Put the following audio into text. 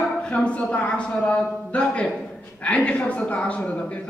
15 دقيقة. عندي 15 دقيقة.